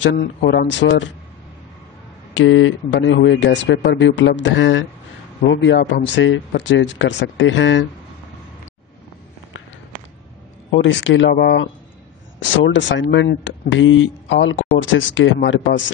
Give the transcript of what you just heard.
और आंसर के बने हुए गैस पेपर भी उपलब्ध हैं, वो भी आप हमसे परचेज कर सकते हैं। और इसके अलावा सोल्ड असाइनमेंट भी ऑल कोर्सेज के हमारे पास।